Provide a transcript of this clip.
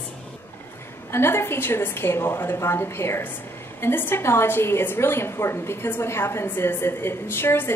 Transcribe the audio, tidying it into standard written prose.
Another feature of this cable are the bonded pairs. And this technology is really important because what happens is it ensures that